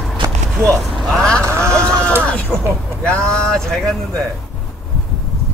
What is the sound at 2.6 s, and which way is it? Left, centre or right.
Speech, right.